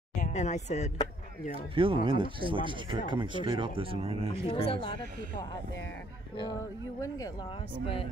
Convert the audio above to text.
And I said, you know, Feel the wind that's just like coming straight up this and right There was a lot of people out there. Well, you wouldn't get lost, but.